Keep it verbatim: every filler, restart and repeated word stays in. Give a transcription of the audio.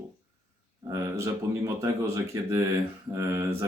Że pomimo tego, że kiedy